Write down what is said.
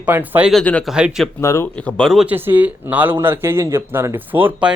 0.5గా దీని యొక్క హైట్ చెప్తున్నారు. ఇక బరువు వచ్చేసి 4.5 కేజీ అని చెప్తున్నారండి. 4.